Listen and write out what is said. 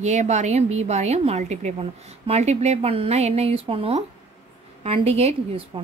ஏ பாரையும் B பாரையும் multiply பண்ணணும். Multiply பண்ணணும்னா என்ன யூஸ் பண்ணுவோம்? அண்டிகேட் யூஸ் பண்ணுவோம்.